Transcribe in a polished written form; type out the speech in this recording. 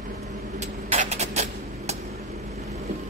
(no speech)